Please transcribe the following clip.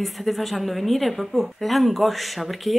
Mi state facendo venire proprio l'angoscia, perché